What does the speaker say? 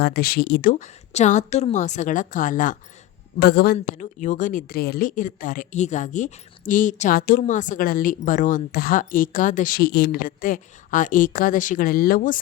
ಏಕಾದಶಿ ಇದು ಚಾತುರ್ಮಾಸಗಳ ಕಾಲ. ಭಗವಂತನು ಯೋಗ ನಿದ್ರೆಯಲ್ಲಿ ಇರ್ತಾರೆ. ಹೀಗಾಗಿ ಈ ಚಾತುರ್ಮಾಸಗಳಲ್ಲಿ ಬರುವಂತಹ ಏಕಾದಶಿ ಏನಿರುತ್ತೆ, ಆ ಏಕಾದಶಿಗಳೆಲ್ಲವೂ.